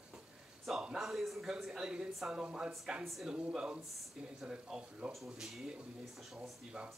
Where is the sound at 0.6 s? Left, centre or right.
Centre.